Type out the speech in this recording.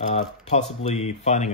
Possibly finding